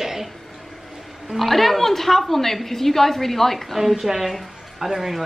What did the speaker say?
I don't want to have one though because you guys really like them. OJ. I don't really like.